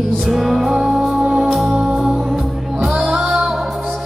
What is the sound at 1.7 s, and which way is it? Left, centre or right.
Music, right.